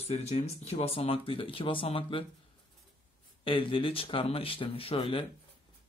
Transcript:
Göstereceğimiz iki basamaklıyla iki basamaklı eldeli çıkarma işlemi. Şöyle.